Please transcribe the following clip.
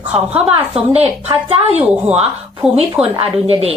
ของพระบาทสมเด็จพระเจ้าอยู่หัวภูมิพลอดุลยเด